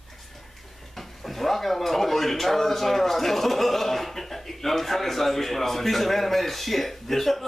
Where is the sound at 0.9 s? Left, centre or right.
Centre.